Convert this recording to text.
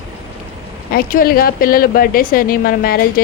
యాక్చువల్గా పిల్లల బర్త్డేస్ అని మన మ్యారేజ్.